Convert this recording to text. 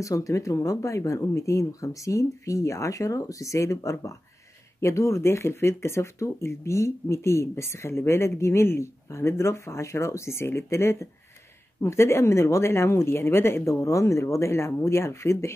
سنتيمتر مربع، يبقى هنقول 250 في 10 أس سالب 4. يدور داخل فيض كثافته ال B 200، بس خلي بالك دي ملي، فهنضرب في 10 أس سالب 3. مبتدئا من الوضع العمودي، يعني بدأ الدوران من الوضع العمودي على الفيض.